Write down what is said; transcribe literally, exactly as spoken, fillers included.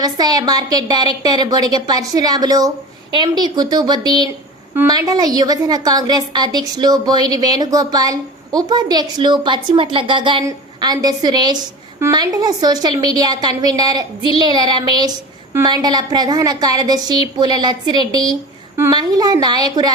వ్యవసాయ market director Bodige Parasuramulu, ఎండి కుతుబుద్దీన్, మండల యువజన కాంగ్రెస్ అధ్యక్షులు బోయిని వేణుగోపాల్, ఉపాధ్యక్షులు పచ్చిమట్ల గగన్, అందె సురేష్, మండల social media convener Jillela Ramesh, మండల ప్రధాన కార్యదర్శి పూల లచ్చిరెడ్డి, మహిళా నాయకురాలు.